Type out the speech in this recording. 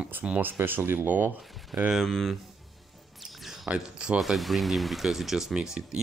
More especially Law. I thought I'd bring him because it just makes it